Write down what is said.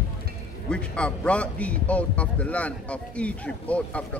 Which I brought thee out of the land of Egypt, out of the